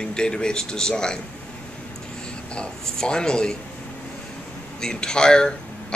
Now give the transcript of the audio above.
Database design. Finally, the entire